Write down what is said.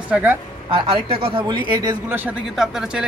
টাকা। আর আরেকটা কথা বলি, এই ড্রেসগুলোর সাথে কিন্তু আপনারা চাইলে